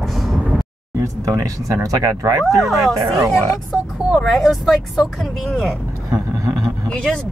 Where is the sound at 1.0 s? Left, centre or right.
Right.